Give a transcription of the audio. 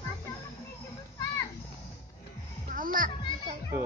Mama.